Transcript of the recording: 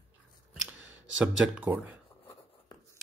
Subject code.